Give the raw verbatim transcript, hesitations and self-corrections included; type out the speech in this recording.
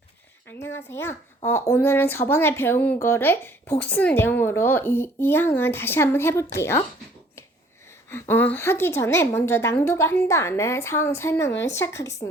안녕하세요. 어, 오늘은 저번에 배운 거를 복습 내용으로 이, 이 항을 다시 한번 해볼게요. 어, 하기 전에 먼저 낭독을 한 다음에 상황 설명을 시작하겠습니다.